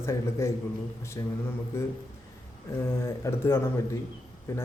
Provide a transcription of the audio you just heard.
സൈഡിലൊക്കെ ആയിക്കുള്ളൂ. പക്ഷേ ഇവനെ നമുക്ക് അടുത്ത് കാണാൻ പറ്റി. പിന്നെ.